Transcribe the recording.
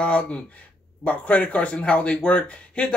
And about credit cards and how they work, hit